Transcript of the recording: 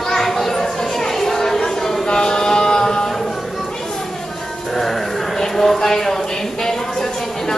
展望回廊限定の写真にな。